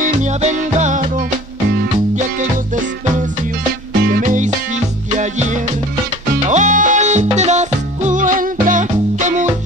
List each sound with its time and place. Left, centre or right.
0.0 s music: right
4.0 s music: right